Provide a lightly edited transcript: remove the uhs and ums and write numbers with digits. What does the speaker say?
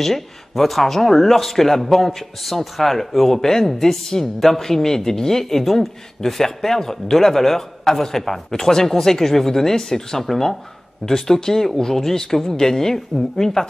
Votre argent lorsque la Banque Centrale Européenne décide d'imprimer des billets et donc de faire perdre de la valeur à votre épargne. Le troisième conseil que je vais vous donner, c'est tout simplement de stocker aujourd'hui ce que vous gagnez ou une partie.